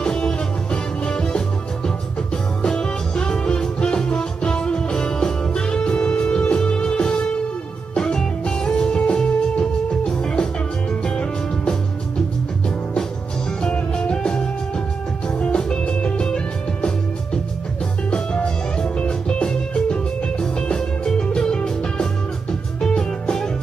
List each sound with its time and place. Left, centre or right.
0.0 s music: left
2.6 s music: left
13.6 s music: left
18.1 s music: left